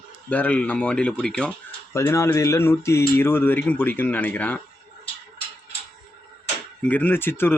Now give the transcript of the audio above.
Barrel நம்ம வண்டியில் பிடிக்கும். 14 வீலில் 120 வரைக்கும் பிடிக்கும்னு நினைக்கிறேன். இங்கேருந்து சித்தூர்.